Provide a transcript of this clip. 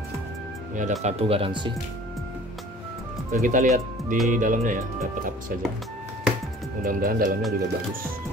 Ini ada kartu garansi. Oke, kita lihat di dalamnya ya, dapat apa saja. Mudah-mudahan dalamnya juga bagus.